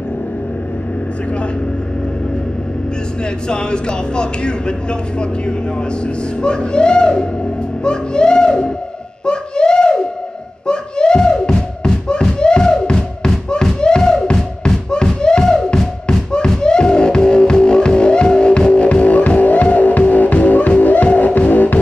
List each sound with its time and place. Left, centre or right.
3.4 s a man's voice: left
6.4 s a man's voice: left
9.2 s a sound: left
11.8 s music: centre
13.7 s a sound: left
15.2 s music: centre; by 21.7 s left